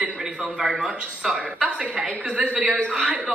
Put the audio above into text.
Didn't really film very much, so that's okay because this video is quite long.